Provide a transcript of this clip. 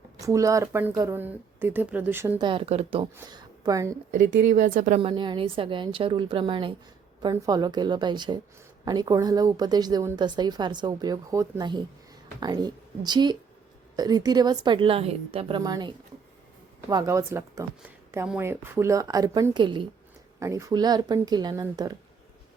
फुलं अर्पण करून तिथे प्रदूषण तयार करतो, पण रीतिरिवाजाप्रमाणे आणि सगळ्यांच्या रूलप्रमाणे पण फॉलो केलं पाहिजे आणि कोणाला उपदेश देऊन तसाही फारसा उपयोग होत नाही आणि जी रीतिरिवाज पडला आहे त्याप्रमाणे वागावंच लागतं. त्यामुळे फुलं अर्पण केली आणि फुलं अर्पण केल्यानंतर.